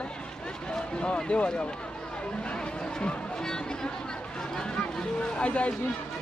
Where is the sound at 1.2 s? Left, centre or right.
Left.